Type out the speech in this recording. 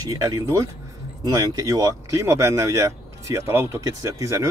Elindult. Nagyon jó a klíma benne, ugye fiatal autó, 2015.